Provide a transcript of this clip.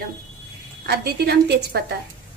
আর দিয়ে দিলাম তেজপাতা।